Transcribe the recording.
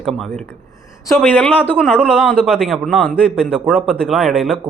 எக்கச்சக்கமாகவே இருக்குது. ஸோ இப்போ இது எல்லாத்துக்கும் நடுவில் தான் வந்து பார்த்திங்க அப்படின்னா வந்து இப்போ இந்த குழப்பத்துக்கெல்லாம் இடையில.